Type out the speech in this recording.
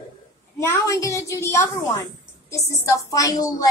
Now I'm gonna do the other one. This is the final